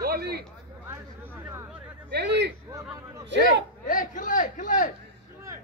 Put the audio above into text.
Deli! Ej, Krle, Krle!